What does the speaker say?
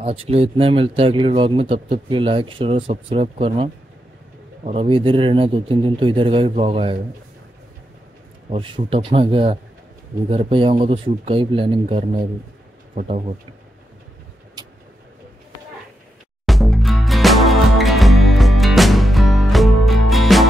आज के लिए इतना ही, मिलता है अगले व्लॉग में। तब तक के लिए लाइक शेयर और सब्सक्राइब करना। और अभी इधर ही रहना है 2-3 दिन, तो इधर का ही व्लॉग आएगा। और शूट अपना गया, अभी घर पे जाऊंगा तो शूट का ही प्लानिंग करना है फटाफट।